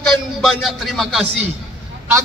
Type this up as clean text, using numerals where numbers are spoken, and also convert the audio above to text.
Banyak terima kasih.